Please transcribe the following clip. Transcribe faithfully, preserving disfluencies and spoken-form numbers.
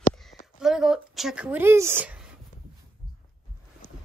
Let me go check who it is.